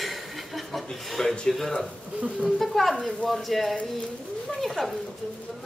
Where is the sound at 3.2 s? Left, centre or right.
Centre.